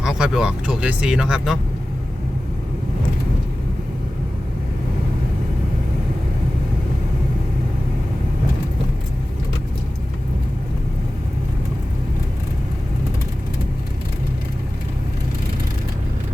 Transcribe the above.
เอาค่อยไปออกโชคชัย4เนาะครับเนาะ